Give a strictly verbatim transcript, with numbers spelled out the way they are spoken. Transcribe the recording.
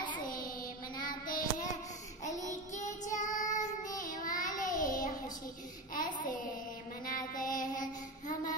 ऐसे मनाते हैं, अली के चाहने वाले खुशी ऐसे मनाते हैं। हम।